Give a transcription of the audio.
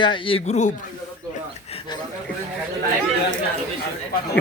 এই গ্রুপ।